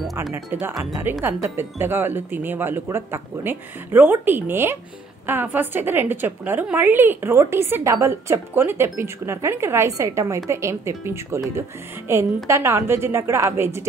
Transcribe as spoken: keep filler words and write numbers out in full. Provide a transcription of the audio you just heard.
అన్నట్టుగా అన్నారు. ఇంకా అంత పెద్దగా వాళ్ళు తినేవాళ్ళు కూడా తక్కువనే. రోటీనే ఫస్ట్ అయితే రెండు చెప్పుకున్నారు, మళ్ళీ రోటీసే డబల్ చెప్పుకొని తెప్పించుకున్నారు. కానీ ఇంకా రైస్ ఐటమ్ అయితే ఏం తెప్పించుకోలేదు. ఎంత నాన్ వెజ్ ఉన్నా కూడా ఆ వెజిటేబుల్.